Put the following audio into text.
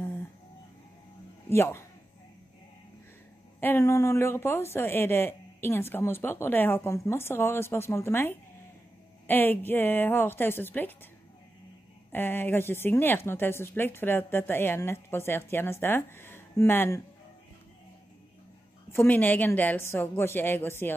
Ja. Er det noe noen lurer på, så er det ingen skam å spørre, og det har kommet masse rare spørsmål til meg. Jeg har taushetsplikt. Jeg har ikke signert noe taushetsplikt, fordi at dette er en nettbasert tjeneste. Men for min egen del så går ikke jeg og sier.